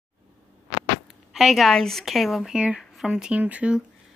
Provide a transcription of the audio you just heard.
Hey guys, Caleb here from Team 2.